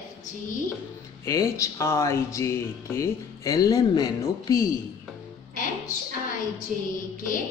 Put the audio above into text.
G H I J K L M N O P. H I J K.